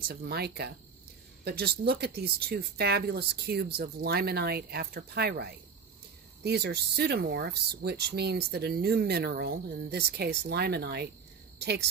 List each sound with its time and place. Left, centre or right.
0.1 s speech: right